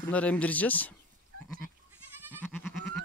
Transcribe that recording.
Bunları emdireceğiz.